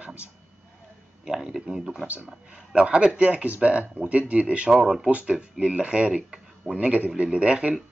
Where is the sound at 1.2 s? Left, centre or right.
Centre; by 4.6 s right.